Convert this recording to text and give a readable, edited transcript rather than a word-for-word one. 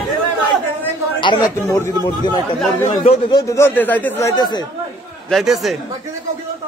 আরে না, তুমি মসজিদে, মসজিদে মাইকটা, মসজিদে মাইক, দৌড় দে, দৌড় দে, দৌড় দে, যাইতেছে, যাইতেছে, যাইতেছে।